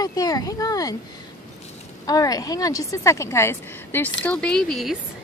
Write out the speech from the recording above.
Right there, hang on. All right, hang on just a second, guys. There's still babies.